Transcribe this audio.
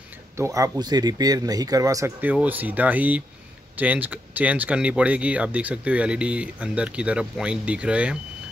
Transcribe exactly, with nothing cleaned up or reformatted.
तो आप उसे रिपेयर नहीं करवा सकते हो, सीधा ही चेंज चेंज करनी पड़ेगी। आप देख सकते हो L E D अंदर की तरफ पॉइंट दिख रहे हैं।